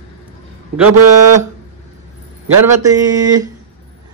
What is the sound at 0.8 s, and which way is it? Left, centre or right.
Speech, right.